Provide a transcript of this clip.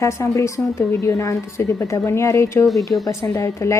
સાંભળીશું. તો વિડીયોના અંત સુધી બધા બન્યા રહેજો. વિડીયો પસંદ આવે તો લાઈક.